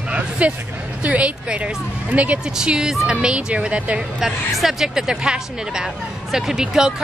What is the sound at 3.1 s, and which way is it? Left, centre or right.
Speech, right.